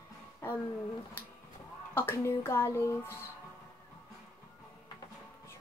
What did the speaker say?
Okunuga leaves.